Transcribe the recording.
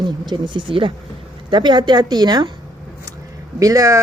Ni macam ni sisi lah. Tapi hati-hati nah. Bila